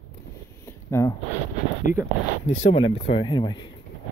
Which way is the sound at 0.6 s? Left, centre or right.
Centre.